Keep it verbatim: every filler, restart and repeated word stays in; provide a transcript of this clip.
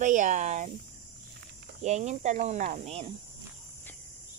Ba yan? Yan yung talong namin.